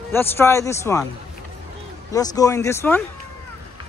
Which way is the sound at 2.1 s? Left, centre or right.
Centre.